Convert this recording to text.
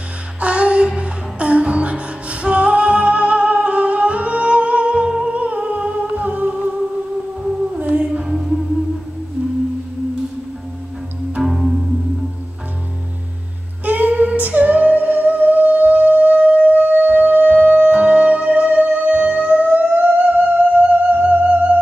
I am falling into.